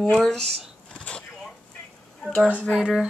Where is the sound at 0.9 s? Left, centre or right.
Centre.